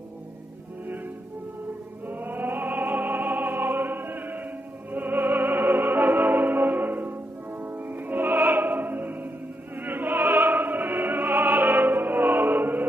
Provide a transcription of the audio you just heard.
(no speech)